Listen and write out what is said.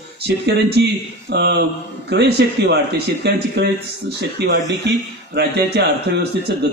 शेतकऱ्यांची क्रयशक्ती वाढते. शेतकऱ्यांची क्रयशक्ती वाढली की राज्याच्या अर्थव्यवस्थेचं.